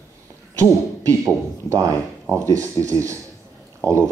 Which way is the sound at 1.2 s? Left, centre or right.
Right.